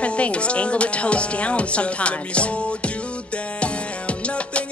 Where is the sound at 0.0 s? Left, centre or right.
Left.